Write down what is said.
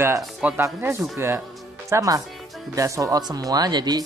Kotaknya juga sama, udah sold out semua. Jadi